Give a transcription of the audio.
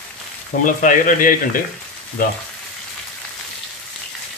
നമ്മൾ fry ready ആയിട്ടുണ്ട്. ഇതാ.